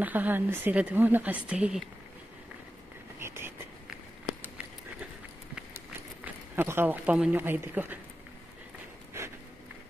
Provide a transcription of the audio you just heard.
Nakahano sila doon, nakastay. Wait, wait. Hawak-hawak pa man yung ID ko.